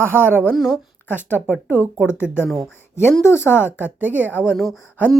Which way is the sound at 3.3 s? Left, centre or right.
Right.